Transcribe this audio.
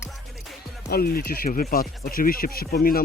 Ale liczy się wypad. Oczywiście przypominam.